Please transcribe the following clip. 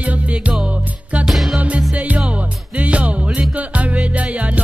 You fi go. Cotillo me say yo, the yo, little Harry.